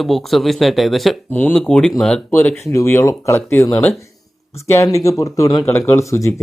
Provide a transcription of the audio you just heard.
Box ഓഫീസിനായിട്ട് ഏകദേശം 3 കോടി 40 ലക്ഷം രൂപയോളം കളക്ട് ചെയ്തെന്നാണ് സ്കാനിങ് പുറത്തുവിടുന്ന കണക്കുകൾ സൂചിപ്പിക്കുന്നത്.